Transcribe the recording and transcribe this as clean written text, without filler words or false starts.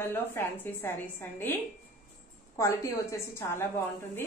లో ఫ్యాన్సీ శారీస్ అండి. క్వాలిటీ వచ్చేసి చాలా బాగుంటుంది.